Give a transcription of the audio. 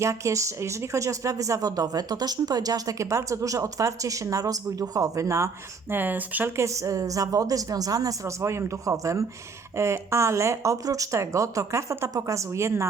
Jakieś, jeżeli chodzi o sprawy zawodowe, to też bym powiedziała, że takie bardzo duże otwarcie się na rozwój duchowy, na wszelkie zawody związane z rozwojem duchowym, ale oprócz tego to karta ta pokazuje na